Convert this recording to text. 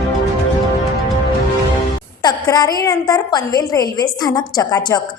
तक्रारीनंतर पनवेल रेल्वे स्थानक चकाचक.